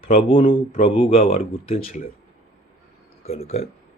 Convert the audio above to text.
ప్రభువును ప్రభువుగా వారు గుర్తించలేరు. కనుక.